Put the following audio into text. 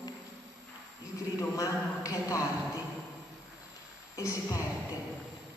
Il grido umano che è tardi e si perde.